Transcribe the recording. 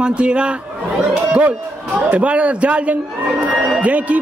Tira. Gol. E bala ta dal den ekipo.